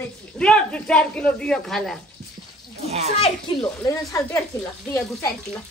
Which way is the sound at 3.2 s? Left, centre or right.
Centre.